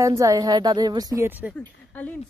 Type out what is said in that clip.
Enzai hai da de basi se. Alin.